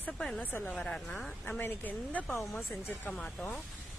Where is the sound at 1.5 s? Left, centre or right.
Left.